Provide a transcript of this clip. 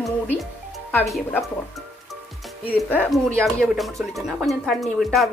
மூடி அவிய விட போகிறோம். இது இப்போ மூடி அவிய விட்டோம்னு சொல்லி சொன்னால் கொஞ்சம் தண்ணி விட்டு.